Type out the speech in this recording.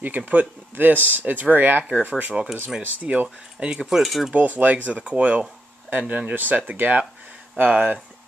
You can put this, it's very accurate first of all because it's made of steel, and you can put it through both legs of the coil and then just set the gap.